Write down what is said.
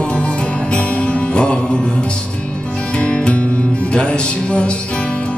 August, die she must.